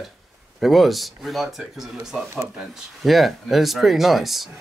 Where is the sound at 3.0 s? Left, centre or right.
Centre.